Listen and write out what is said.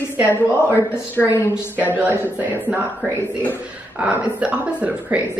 Schedule, or a strange schedule, I should say. It's not crazy. It's the opposite of crazy.